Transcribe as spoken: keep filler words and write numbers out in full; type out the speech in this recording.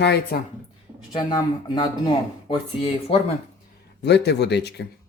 Ще нам на дно ось цієї форми влити водички.